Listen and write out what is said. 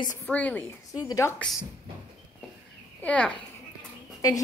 Freely. See the ducks? Yeah. And